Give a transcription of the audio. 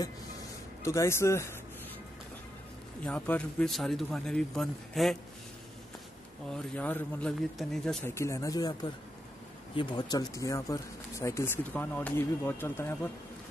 तो गाइस यहाँ पर भी सारी दुकानें भी बंद है। और यार मतलब ये तनेजा साइकिल है ना जो यहाँ पर, ये बहुत चलती है यहाँ पर साइकिल्स की दुकान, और ये भी बहुत चलता है यहाँ पर।